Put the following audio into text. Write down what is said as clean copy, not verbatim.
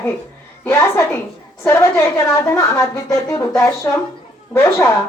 आहे. यासाठी सर्व जय जनार्दन अनाथ विद्यार्थी वृद्धाश्रम, गोशाळा.